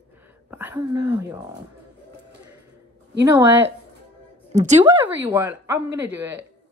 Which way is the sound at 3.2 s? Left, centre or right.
Centre.